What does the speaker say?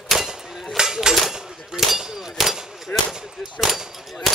And